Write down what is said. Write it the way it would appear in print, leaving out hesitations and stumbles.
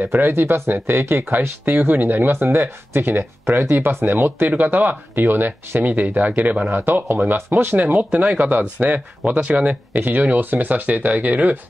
プライオリティパスね、提携開始っていう風になりますんで、ぜひね、プライオリティパスね、持っている方は利用ね、してみていただければなと思います。もしね、持ってない方はですね、私がね、非常にお勧めさせていただける